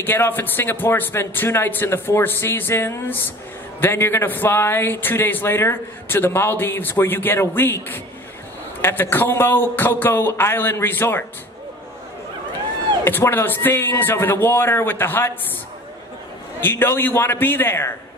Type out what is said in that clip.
Get off in Singapore, spend 2 nights in the Four Seasons. Then you're going to fly 2 days later to the Maldives, where you get a week at the ComoCoco Island Resort. It's one of those things over the water with the huts. You know you want to be there.